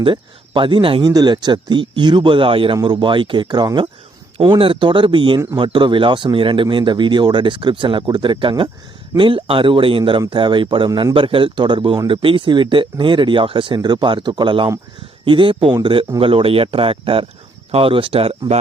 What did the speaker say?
15,20,000 ரூபாய் கேட்குறாங்க. ஓனர் தொடர்பு எண் மற்றும் விலாசம் இரண்டுமே இந்த வீடியோவோட டிஸ்கிரிப்ஷனில் கொடுத்துருக்காங்க. நெல் அறுவடை இயந்திரம் தேவைப்படும் நண்பர்கள் தொடர்பு கொண்டு பேசிவிட்டு நேரடியாக சென்று பார்த்து கொள்ளலாம். இதே போன்று உங்களுடைய டிராக்டர், ஹார்வெஸ்டர்,